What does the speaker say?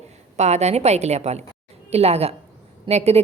పాదాన్ని పైకి లేపాలి. ఇలాగా నెక్.